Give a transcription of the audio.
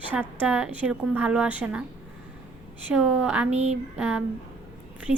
স্বাদটা সেরকম ভালো আসে না। সো আমি ফ্রিজ।